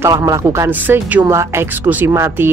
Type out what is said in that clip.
Telah melakukan sejumlah eksekusi mati.